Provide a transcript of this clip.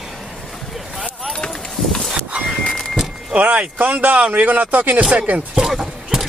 All right, calm down. We're gonna talk in a second.